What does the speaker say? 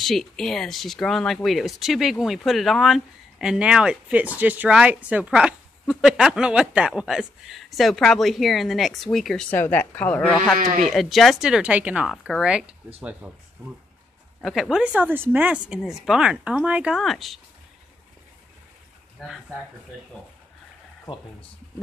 She is. She's growing like weed. It was too big when we put it on, and now it fits just right. So probably, I don't know what that was. So probably here in the next week or so, that collar will have to be adjusted or taken off, correct? This way, folks. Come on. Okay, what is all this mess in this barn? Oh my gosh. That's the sacrificial clippings.